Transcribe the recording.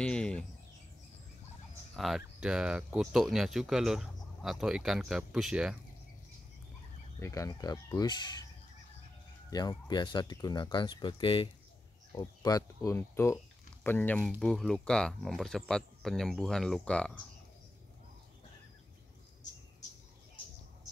Ini ada kutuknya juga lur, atau ikan gabus ya. Ikan gabus yang biasa digunakan sebagai obat untuk penyembuh luka, mempercepat penyembuhan luka.